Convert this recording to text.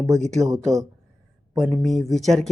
बघितलं होतं. पण मी विचार.